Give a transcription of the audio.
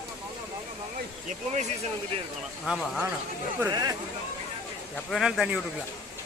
எப்பவுமே சீசன் வந்துட்டே இருக்கும். ஆமாம் ஆமாம், எப்போ இருக்கு, எப்போ வேணாலும் தண்ணி விட்டுக்கலாம்.